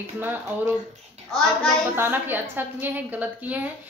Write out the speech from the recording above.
देखना और आप लोग बताना कि अच्छा किए हैं गलत किए हैं।